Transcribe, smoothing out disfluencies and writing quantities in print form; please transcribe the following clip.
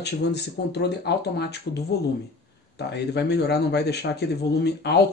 Ativando esse controle automático do volume. Tá? Ele vai melhorar, não vai deixar aquele volume alto.